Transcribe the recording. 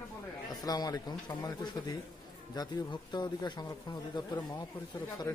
আসসালামু আলাইকুম সম্মানিত সুধী, জাতীয় ভোক্তা অধিকার সংরক্ষণ অধিদপ্তরের মহাপরিচালক স্যারের।